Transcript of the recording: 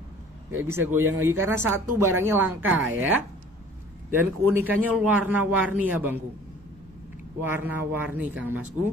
Nggak bisa goyang lagi karena satu barangnya langka ya. Dan keunikannya warna-warni ya bangku. Warna-warni Kang Masku.